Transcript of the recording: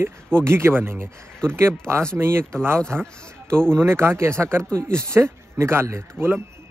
वो घी के बनेंगे। तो उनके पास में ही एक तालाब था, तो उन्होंने कहा कि ऐसा कर तू इससे निकाल ले। तो बोला।